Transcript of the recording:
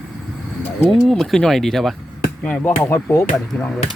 อู้มันคือย่อยดีแท้วะ ย่อยบ่เขาค่อยโป๊ะบัดนี้พี่น้องเลย